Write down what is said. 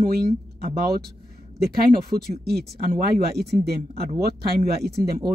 Knowing about the kind of food you eat and why you are eating them, at what time you are eating them, all.